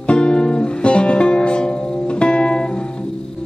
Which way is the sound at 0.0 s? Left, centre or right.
Left.